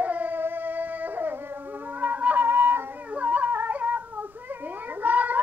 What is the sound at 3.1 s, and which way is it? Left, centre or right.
Cat, right.